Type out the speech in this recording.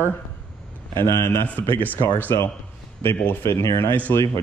And then that's the biggest car, so they both fit in here nicely.